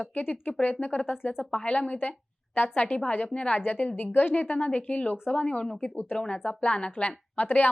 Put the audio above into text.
शक्य तितके प्रयत्न करत असल्याचं पाहायला मिळतंय. त्याचसाठी भाजपने राज्यातील दिग्गज नेत्यांना देखील लोकसभा निवडणुकीत उतरवण्याचा प्लॅन आखलाय. मात्र या